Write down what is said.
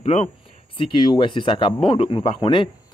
Lan, si ke yo wè se sa k ap bon, donk nou pa konnen.